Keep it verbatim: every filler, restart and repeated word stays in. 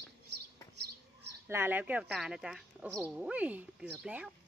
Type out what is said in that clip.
ลาแล้วแก้วตานะจ๊ะ โอ้โห เกือบแล้ว